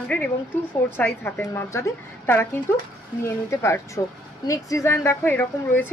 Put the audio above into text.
এবং 2-4 সাইজ হাতের মাপ যাদের, তারা কিন্তু নিয়ে নিতে পারছো। নেক্সট ডিজাইন দেখো, এরকম রয়েছে।